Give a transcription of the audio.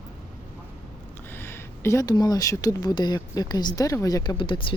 Я думала, що тут буде якесь дерево, яке буде цвісти.